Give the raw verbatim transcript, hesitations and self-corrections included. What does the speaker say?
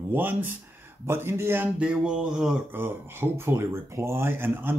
Once, but in the end they will uh, uh, hopefully reply and